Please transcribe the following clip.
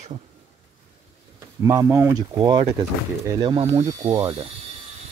Mamão de corda, quer dizer que ele é um mamão de corda.